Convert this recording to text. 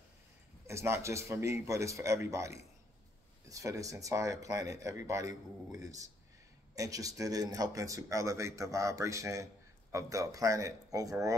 It's not just for me, but it's for everybody. It's for this entire planet. Everybody who is interested in helping to elevate the vibration of the planet overall.